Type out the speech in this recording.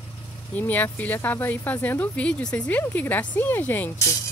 E minha filha tava aí fazendo o vídeo. Vocês viram que gracinha, gente?